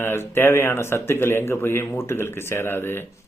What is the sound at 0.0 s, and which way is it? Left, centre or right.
Speech, left.